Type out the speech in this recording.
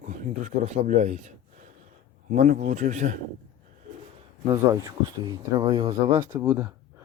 Він трошки розслабляється. У мене вийшов на зайчику стоїть. Треба його завести буде.